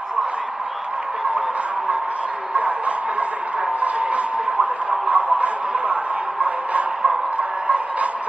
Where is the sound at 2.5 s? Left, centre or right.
Right.